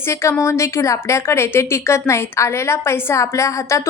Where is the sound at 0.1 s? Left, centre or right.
Left.